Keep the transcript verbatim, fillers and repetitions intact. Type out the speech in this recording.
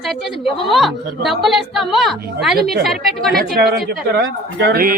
సరిచేసి ఇవ్వము, డబ్బులు ఇస్తాము, అది మీరు సరిపెట్టుకోండి అని చెప్పి చెప్తారు. చెప్తారా? ఇంకెవరైనా?